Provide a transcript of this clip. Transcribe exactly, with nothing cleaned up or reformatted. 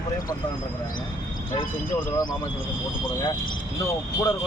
முறையும் பண்ணுறாங்கன்றாங்க. தயவு செஞ்சு ஒரு தடவை மாமன் சின்னத்துக்கு ஓட்டு போடுங்க. இன்னும் கூட.